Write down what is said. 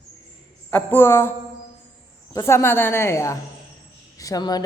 അപ്പോ ഇപ്പൊ സമാധാനായ?